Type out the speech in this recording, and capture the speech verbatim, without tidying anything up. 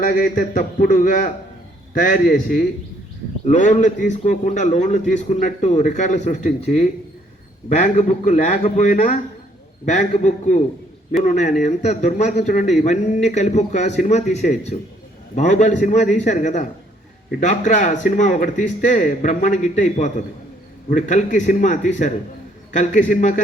ఎలాగైతే తప్పుడుగా తయారు చేసి లోన్లు తీసుకోకుండా లోన్లు తీసుకున్నట్టు రికార్డులు సృష్టించి, బ్యాంకు బుక్ లేకపోయినా బ్యాంకు బుక్ మేము ఉన్నాయని ఎంత దుర్మార్గం చూడండి. ఇవన్నీ కలిపి ఒక సినిమా తీసేయచ్చు. బాహుబలి సినిమా తీశారు కదా, ఈ డ్వాక్రా సినిమా ఒకటి తీస్తే బ్రహ్మాండం హిట్ అయిపోతుంది. ఇప్పుడు కల్కి సినిమా తీశారు, కల్కి సినిమా.